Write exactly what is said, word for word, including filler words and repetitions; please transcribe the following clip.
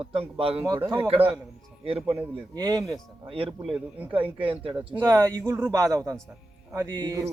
మొత్తం భాగం కూడా ఎక్కడ మొత్తం ఒకటే లెవెల్ సార్. ఎరుపు అనేది లేదు. ఏం లేదు సార్. ఆ, ఎరుపు లేదు. ఇంకా ఇంకా ఏం తేడా చూసారు? ఇంకా ఇగుళ్ళు బాధ అవుతాను సార్ అది.